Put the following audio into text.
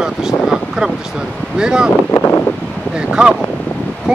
クラブとしては上が、カーボン。